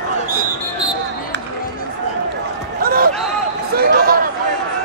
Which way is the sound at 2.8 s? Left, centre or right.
Right.